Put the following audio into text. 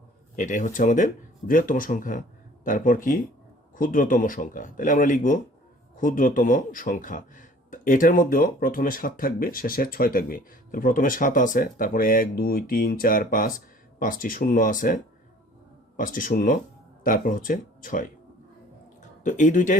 এটাই হচ্ছে আমাদের বৃহত্তম সংখ্যা। তারপর কি? ক্ষুদ্রতম সংখ্যা। তাহলে আমরা লিখব ক্ষুদ্রতম সংখ্যা। এটার মধ্যেও প্রথমে 7 থাকবে, শেষে 6 থাকবে। তাহলে প্রথমে 7 আছে, তারপরে 1 2 3 4 5, পাঁচটি শূন্য আছে, পাঁচটি শূন্য, তারপর হচ্ছে 6। তো এই দুইটাই।